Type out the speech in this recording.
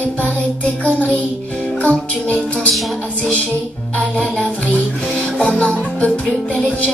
Réparer tes conneries quand tu mets ton chat à sécher à la laverie. On n'en peut plus d'aller.